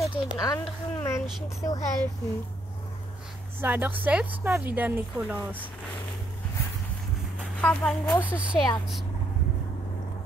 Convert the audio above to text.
Den anderen Menschen zu helfen. Sei doch selbst mal wieder Nikolaus. Hab ein großes Herz.